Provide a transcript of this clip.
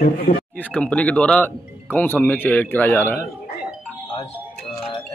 इस कंपनी के द्वारा कौन सा मैच कराया जा रहा है? आज।